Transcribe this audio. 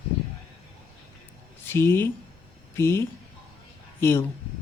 CPU.